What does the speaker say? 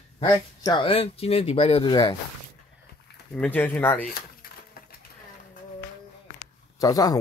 哎，小恩，今天礼拜六对不对？你们今天去哪里？早上很。